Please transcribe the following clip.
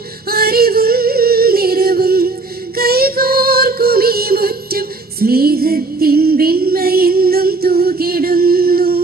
അറിവും നിറവും കൈകോർക്കുമീ മുറ്റം സ്നേഹത്തിൻ വെണ്മയെന്നും തൂകിടുന്നു.